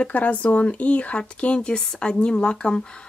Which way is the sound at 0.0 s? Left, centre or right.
Left.